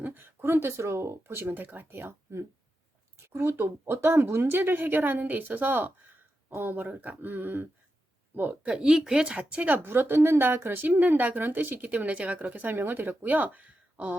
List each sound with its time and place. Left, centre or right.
0.0 s a sound: right
0.5 s speech: right
3.2 s speech: right
6.5 s speech: right
6.8 s speech: right
8.6 s speech: centre; by 13.3 s right
13.3 s speech: right